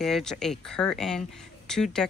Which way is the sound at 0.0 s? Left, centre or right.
Centre.